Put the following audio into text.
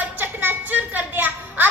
चकनाचूर कर दिया।